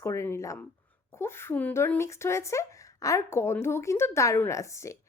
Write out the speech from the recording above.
করে নিলাম। খুব সুন্দর মিক্সড হয়েছে আর গন্ধও কিন্তু দারুণ আসছে।